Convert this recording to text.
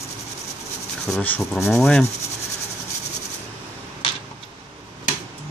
Хорошо промываем.